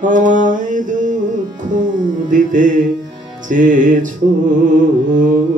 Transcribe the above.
আমায় দুঃখ দিতে চেয়েছো।